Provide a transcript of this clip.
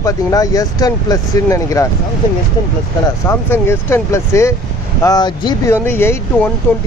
பார்த்தீங்கன்னா S10 ப்ளஸ்ன்னு நினைக்கிறேன். Samsung S10 plus தானே? சாம்சங் S10 plus, GB வந்து 8 120.